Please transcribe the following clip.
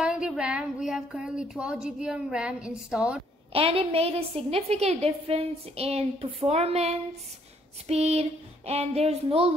Regarding the RAM, we have currently 12 GB of RAM installed, and it made a significant difference in performance, speed, and there's no